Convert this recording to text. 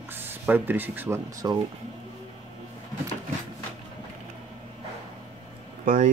5361. So pi.